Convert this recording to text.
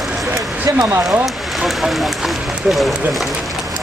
Siema, Maro.